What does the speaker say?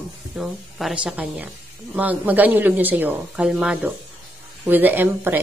No? Para sa kanya. Magaan yung loob niya sa'yo, kalmado. With the Empress.